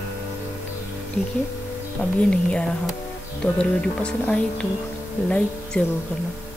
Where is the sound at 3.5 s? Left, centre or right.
Centre.